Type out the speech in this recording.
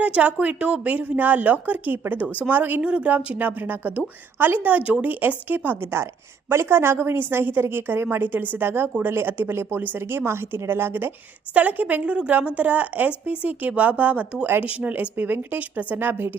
ಚಾಕು ಇಟ್ಟು ಬೀರುವಿನ locker key ಪಡೆದು ಸುಮಾರು 200 ಗ್ರಾಂ ಚಿನ್ನಾಭರಣ ಕದ್ದು ಅಲ್ಲಿಂದ ಜೋಡಿ ಎಸ್ಕೇಪ್ ಆಗಿದ್ದಾರೆ. ಬಳಿಕ ನಾಗವೇಣಿ ಸ್ನೇಹಿತರಿಗೆ ಕರೆ ಮಾಡಿ ತಿಳಿಸಿದಾಗ ಕೂಡಲೇ ಅತ್ತಿಬೆಲೆ ಪೊಲೀಸರಿಗೆ ಮಾಹಿತಿ ನೀಡಲಾಗಿದೆ. ಸ್ಥಳಕ್ಕೆ ಬೆಂಗಳೂರು ಗ್ರಾಮಾಂತರ SP C K ಬಾಬಾ ಮತ್ತು ಅಡಿಷನಲ್ ಎಸ್ಪಿ ವೆಂಕಟೇಶ್ ಪ್ರಸನ್ನ ಭೇಟಿ.